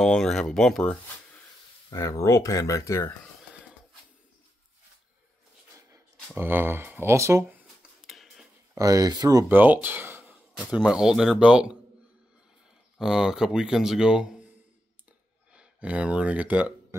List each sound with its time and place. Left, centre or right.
0.0 s speech: centre
1.9 s speech: left
6.3 s speech: right
7.1 s speech: right
8.1 s a sound: centre
8.8 s speech: right
9.5 s speech: right
10.8 s speech: centre
13.0 s speech: centre
15.5 s speech: right